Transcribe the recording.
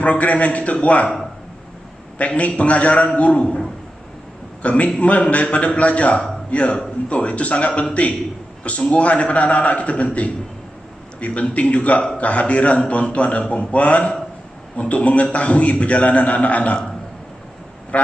Program yang kita buat, teknik pengajaran guru, komitmen daripada pelajar, ya, betul, itu sangat penting. Kesungguhan daripada anak-anak kita penting. Tapi penting juga kehadiran tuan-tuan dan puan-puan untuk mengetahui perjalanan anak-anak.